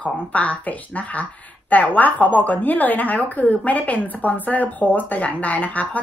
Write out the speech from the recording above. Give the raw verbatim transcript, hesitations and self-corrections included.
ของ Farfetch นะคะ แต่ว่าขอบอกก่อนที่เลยนะคะ ก็คือไม่ได้เป็นสปอนเซอร์โพสแต่อย่างใดนะคะเพราะ